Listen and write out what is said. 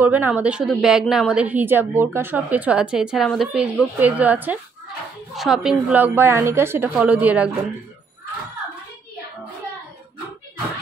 করবেন। আমাদের শুধু ব্যাগ না, আমাদের হিজাব, বোরকা সব কিছু আছে। এছাড়া আমাদের ফেসবুক পেজও আছে, shopping blog by Anika, সেটা ফলো দিয়ে রাখবেন।